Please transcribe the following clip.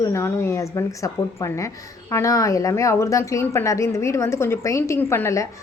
நானும் என் ஹஸ்பண்டுக்கு சப்போர்ட் பண்ணேன். ஆனால் எல்லாமே அவர் தான் க்ளீன் பண்ணார். இந்த வீடு வந்து கொஞ்சம் பெயிண்டிங் பண்ணலை.